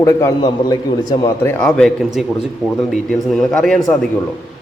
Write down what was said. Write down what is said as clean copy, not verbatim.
കൂടെ കാണുന്ന നമ്പറിലേക്ക് വിളിച്ചാൽ മാത്രമേ ആ വേക്കൻസിയെക്കുറിച്ച് കൂടുതൽ ഡീറ്റെയിൽസ് നിങ്ങൾക്ക് അറിയാൻ സാധിക്കുകയുള്ളൂ.